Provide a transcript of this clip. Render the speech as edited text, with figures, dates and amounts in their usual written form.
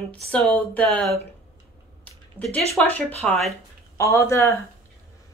So the dishwasher pod, all the